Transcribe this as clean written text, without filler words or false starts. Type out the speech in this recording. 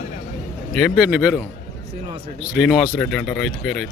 ఏం పేరు నీ పేరు? శ్రీనివాస్ రెడ్డి. శ్రీనివాస్ రెడ్డి అంటారు రైతు పేరు అయితే.